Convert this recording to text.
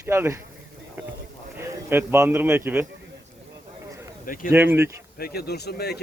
Geldin. Evet, Bandırma ekibi. Peki, Gemlik. Peki Dursun Bey.